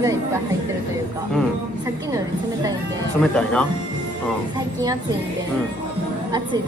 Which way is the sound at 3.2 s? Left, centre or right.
Centre.